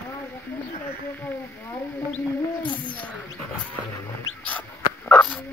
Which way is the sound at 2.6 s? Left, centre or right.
Left.